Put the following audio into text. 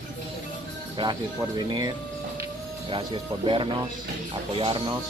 Gracias por venir, gracias por vernos, apoyarnos.